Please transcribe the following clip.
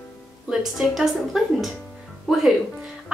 Lipstick doesn't blend. Woohoo!